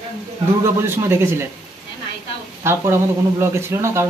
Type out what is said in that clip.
দুর্গা পুজোর সময় দেখেছিলেন, তারপর আমাদের কোনো ব্লগে ছিল না, কারণ।